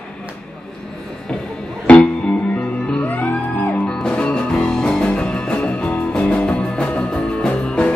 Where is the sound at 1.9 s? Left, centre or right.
Left.